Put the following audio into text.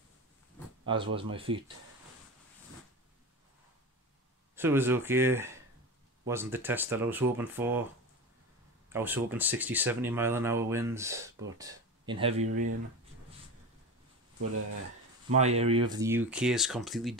As was my feet. So it was okay. Wasn't the test that I was hoping for. I was hoping 60-70 mile an hour winds, but in heavy rain. But my area of the UK is completely